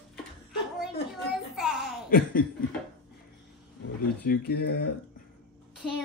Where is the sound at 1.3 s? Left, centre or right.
Centre.